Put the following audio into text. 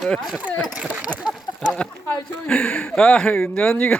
안 돼. 아, 저 아, 언니가.